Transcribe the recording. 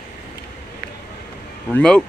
Remote